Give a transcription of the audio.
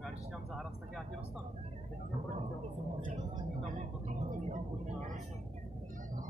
Já když ti dám záraz, tak já tě dostanu.